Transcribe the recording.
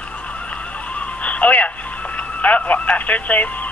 Oh yeah. Well, after it saves.